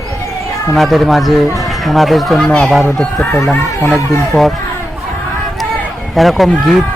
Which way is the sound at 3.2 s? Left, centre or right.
Left.